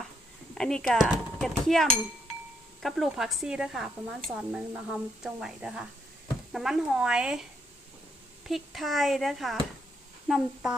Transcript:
อันนี้ก็กระเทียมกับลูกผักชีเด้อค่ะ ประมาณช้อนหนึ่งน้องหอมจ่งไว้เด้อค่ะ น้ำมันหอย พริกไทยเด้อค่ะ น้ำตา